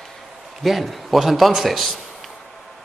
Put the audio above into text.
Bien, pues entonces,